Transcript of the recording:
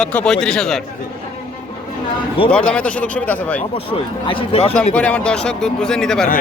1,35,000। দরদামে তো সুযোগ সুবিধা আছে ভাই। অবশ্যই। দরদাম করে আমার দর্শক দুধ বুঝে নিতে পারবে।